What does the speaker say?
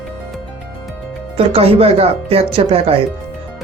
तर काही बॅगा पॅकच्या पॅक आहेत.